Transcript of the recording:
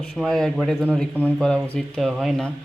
সময় এক ব্যাটারির জন্য রিকমেন্ড করা উচিত হয় না।